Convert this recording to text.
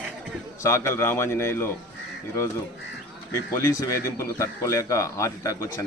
చాకలి రామాంజనేయులు ఈరోజు మీ పోలీసు వేధింపులకు తట్టుకోలేక హార్ట్ అటాక్ వచ్చి.